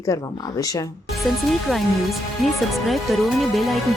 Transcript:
કરવામાં આવે છે. સનસની ક્રાઇમ ન્યૂઝ ને સબસ્ક્રાઇબ કરો અને બેલ આઇકન.